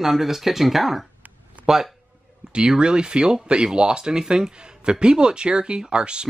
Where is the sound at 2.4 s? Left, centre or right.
Right.